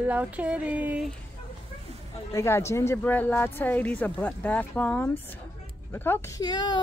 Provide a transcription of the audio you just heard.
Hello Kitty. They got gingerbread latte. These are bath bombs. Look how cute.